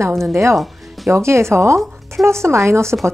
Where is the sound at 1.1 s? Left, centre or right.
Right.